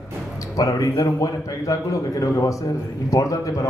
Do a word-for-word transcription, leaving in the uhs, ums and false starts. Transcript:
Para brindar un buen espectáculo que creo que va a ser importante para